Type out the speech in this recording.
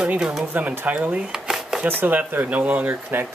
Don't need to remove them entirely, just so that they're no longer connected.